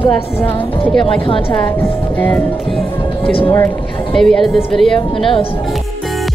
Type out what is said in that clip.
Glasses on, take out my contacts, and do some work. Maybe edit this video, who knows?